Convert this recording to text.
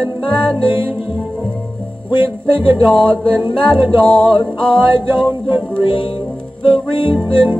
Manage with picadors and matadors, I don't agree. The reason